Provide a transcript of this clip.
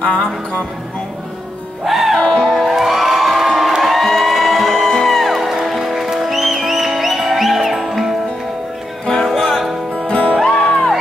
I'm coming home. No matter what.